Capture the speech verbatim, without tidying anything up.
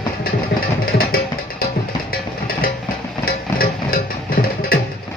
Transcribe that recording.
(no speech)